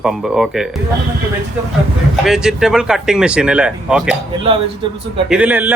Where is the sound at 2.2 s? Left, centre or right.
Centre.